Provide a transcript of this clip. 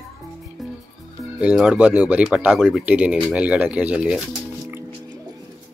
ಇಲ್ಲಿ ನೋಡ್ಬೋದು ನೀವು, ಬರೀ ಪಟ್ಟಾಗಳು ಬಿಟ್ಟಿದ್ದೀನಿ ಮೇಲ್ಗಡೆ ಕೇಜಲ್ಲಿ.